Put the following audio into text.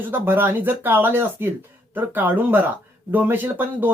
सुद्धा भरा आणि जर काढाले असतील तर काढून भरा. डोमेसिल पण.